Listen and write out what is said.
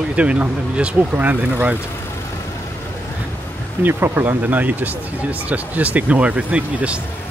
What you do in London, you just walk around in the road. When you're a proper Londoner, you just ignore everything. You just